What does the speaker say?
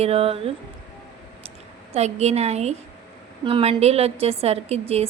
ఈరోజు తగ్గినాయి. ఇంకా మండీలు వచ్చేసరికి జీ.